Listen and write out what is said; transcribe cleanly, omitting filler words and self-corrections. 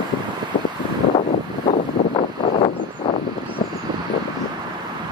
(no speech)